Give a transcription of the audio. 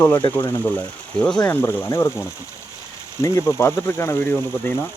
Solar டெக்கோடு இணைந்துள்ள விவசாய அன்பர்கள் அனைவருக்கும் வணக்கம். நீங்கள் இப்போ பார்த்துட்டு இருக்கான வீடியோ வந்து பார்த்தீங்கன்னா,